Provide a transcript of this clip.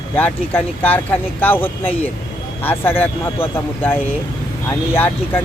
या ठिकाणी कारखाने का होत नाही आहेत हा सगळ्यात महत्त्वाचा मुद्दा आहे. आणि या ठिकाणी.